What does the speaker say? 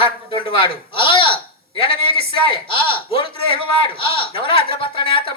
వాడు. అలాగా. ఎడమేగిశ్రాయ బోడుద్రోహిమ వాడు. నవరాత్ర పత్ర నేత్ర.